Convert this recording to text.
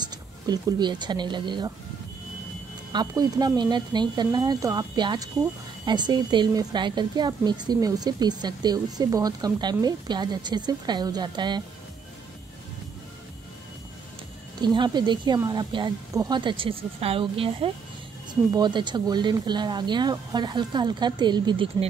बिल्कुल भी अच्छा नहीं लगेगा। आपको इतना मेहनत नहीं करना है तो आप प्याज को ऐसे ही तेल में फ्राई करके आप मिक्सी में उसे पीस सकते हैं, उससे बहुत कम टाइम में प्याज अच्छे से फ्राई हो जाता है। तो यहाँ पे देखिए हमारा प्याज बहुत अच्छे से फ्राई हो गया है, इसमें बहुत अच्छा गोल्डन कलर आ गया है और हल्का हल्का तेल भी दिखने।